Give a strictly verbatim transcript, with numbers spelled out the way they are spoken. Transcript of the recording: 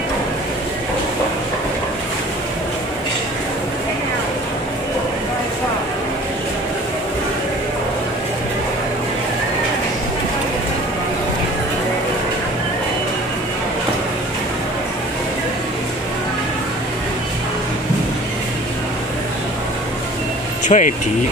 脆皮。